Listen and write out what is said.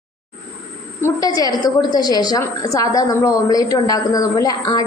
മുട്ട ചേർത്ത് കൊടുത്ത ശേഷം സാധാ നമ്മൾ ഓംലേറ്റ് ഉണ്ടാക്കുന്നത് പോലെ.